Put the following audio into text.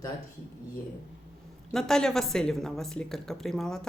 Є. Наталя Васильівна вас лікарка приймала, так?